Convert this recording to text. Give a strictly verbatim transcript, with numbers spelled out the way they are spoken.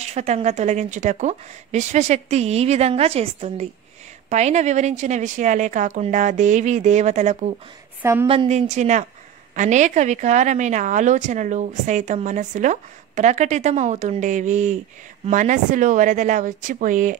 శాశ్వతంగా తొలగించుటకు విశ్వశక్తి ఈ విధంగా చేస్తుంది. పైన వివరించిన విషయాలే కాకుండా దేవీ దేవతలకు సంబంధించిన అనేక వికారమైన ఆలోచనలు సైతం మనస్సులో ప్రకటితమవుతుండేవి. మనస్సులో వరదలా వచ్చిపోయే.